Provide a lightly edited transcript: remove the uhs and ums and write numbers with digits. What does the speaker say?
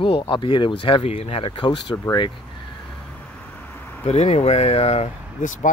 Cool, albeit it was heavy and had a coaster brake. But anyway, this bike.